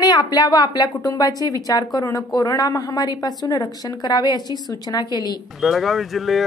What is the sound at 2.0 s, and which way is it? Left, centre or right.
A woman's voice, left.